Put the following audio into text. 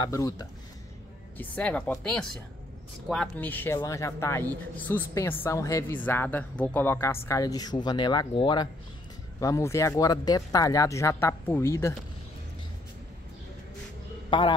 A bruta. Que serve a potência? Os 4 Michelin já tá aí. Suspensão revisada. Vou colocar as calhas de chuva nela agora. Vamos ver agora detalhado. Já tá polida. Para.